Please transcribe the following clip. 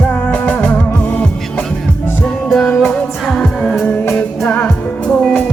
าว ฉันเดินหลงทางอยู่กลางภู